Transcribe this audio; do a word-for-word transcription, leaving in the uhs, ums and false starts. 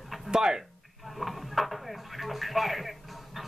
Fire! Fire.